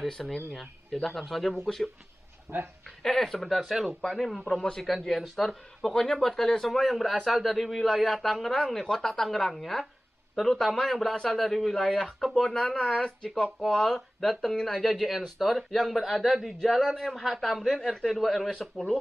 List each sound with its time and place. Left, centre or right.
0.0 s speech: centre
2.5 s speech: right
3.0 s speech: centre
4.5 s speech: centre
13.3 s speech: centre